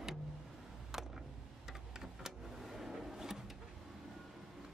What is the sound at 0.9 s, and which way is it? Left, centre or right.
Vehicle, centre.